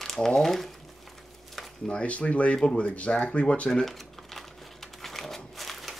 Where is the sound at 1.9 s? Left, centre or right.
Left.